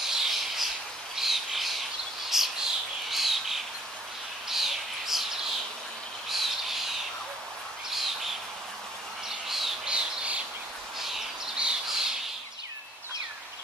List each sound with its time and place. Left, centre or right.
0.0 s a sound: centre
1.1 s bird: centre
7.9 s bird: centre
9.5 s bird: centre
9.8 s squawk: centre
11.0 s bird: centre